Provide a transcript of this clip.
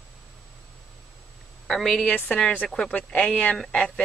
Our media center is equipped with AM, FM,